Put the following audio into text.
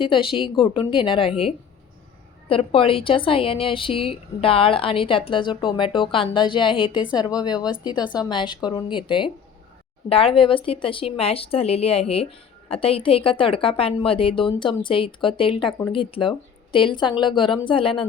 अशी घोटून घेणार आहे. तर पळीच्या साहाय्याने अशी डाळ आणि त्यातला जो टोमॅटो, कांदा जे आहे ते सर्व व्यवस्थित असं मॅश करून घेते. डाळ व्यवस्थित अशी मॅश झालेली आहे. आता इथे एका तडका पॅनमध्ये 2 चमचे इतकं तेल टाकून घेतलं. तेल चांगलं गरम झाल्यानंतर.